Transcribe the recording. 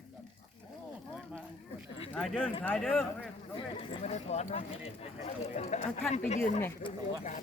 ถ่ายดึงถ่ายดึง เอาท่านไปยืนไหม